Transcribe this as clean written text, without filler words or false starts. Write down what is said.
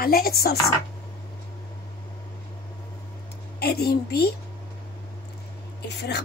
معلقه صلصه ادهن بيه الفراخ.